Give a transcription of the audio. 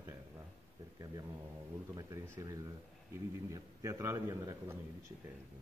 Terra, perché abbiamo voluto mettere insieme il reading teatrale di Andrea Colamedici, che è il